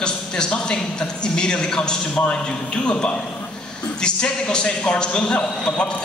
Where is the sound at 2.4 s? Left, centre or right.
Left.